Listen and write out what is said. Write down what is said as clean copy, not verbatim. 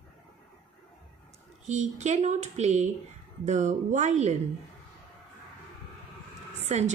He cannot play the violin. Sanjay.